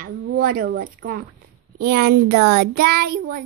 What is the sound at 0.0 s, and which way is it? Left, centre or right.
A woman's voice, right.